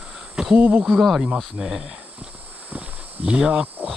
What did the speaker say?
倒木がありますね。いや、こ